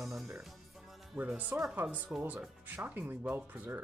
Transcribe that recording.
Under, where the sauropod skulls are shockingly well preserved.